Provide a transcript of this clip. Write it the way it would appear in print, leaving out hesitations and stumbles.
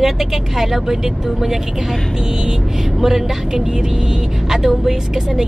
Mengatakan kalau benda tu menyakitkan hati, merendahkan diri atau memberi kesan.